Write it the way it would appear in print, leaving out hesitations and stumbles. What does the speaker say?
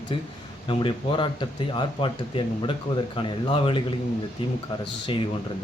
நம்முடைய போராட்டத்தை, ஆர்ப்பாட்டத்தை அங்கு முடக்குவதற்கான எல்லா வேலைகளையும் இந்த திமுக அரசு செய்து கொண்டிருந்தது.